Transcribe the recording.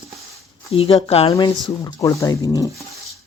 ಈಗ ಕಾಳುಮೆಣಸು ಹುರ್ಕೊಳ್ತಾ ಇದ್ದೀನಿ.